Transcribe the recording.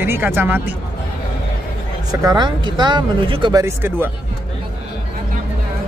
Jadi kaca mati. Sekarang kita menuju ke baris kedua.